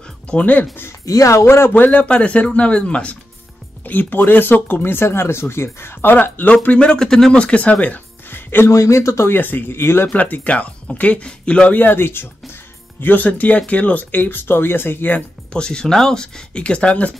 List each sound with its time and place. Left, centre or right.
0.3 s speech: left
1.0 s speech: left
1.4 s speech: left
1.7 s speech: left
3.8 s speech: left; by 7.3 s centre
7.3 s speech: centre
8.3 s music: left
8.6 s speech: left
9.3 s speech: left
10.0 s speech: left
13.0 s speech: left
15.5 s speech: centre